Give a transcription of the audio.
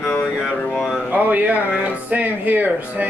Knowing everyone. Oh yeah, man. Same here. Same.